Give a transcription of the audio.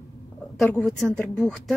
Торговый центр «Бухта».